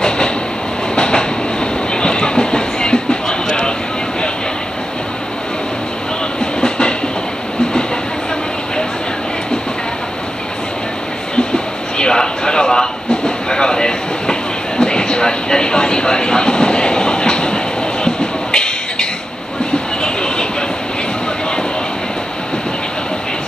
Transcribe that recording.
次は香川、香川です。出口は左側に変わります。